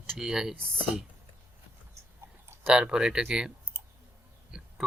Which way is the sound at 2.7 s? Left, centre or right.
Centre.